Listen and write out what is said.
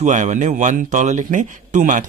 2 आयो भने 1 तल लेख्ने, 2 माथि।